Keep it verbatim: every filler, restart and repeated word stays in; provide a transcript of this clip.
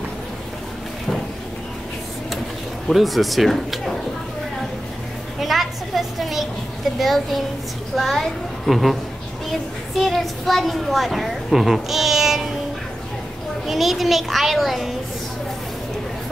What is this here? You're not supposed to make the buildings flood. Mm-hmm. Because, see, there's flooding water. Mm-hmm. And you need to make islands.